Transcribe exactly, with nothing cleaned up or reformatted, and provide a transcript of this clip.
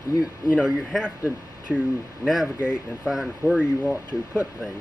You, you know, you have to, to navigate and find where you want to put things.